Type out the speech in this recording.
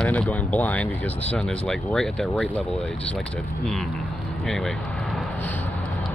I end up going blind because the sun is like right at that right level. It just likes to, Anyway.